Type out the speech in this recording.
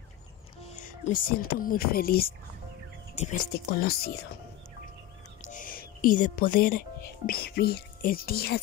Me siento muy feliz de haberte conocido y de poder vivir el día.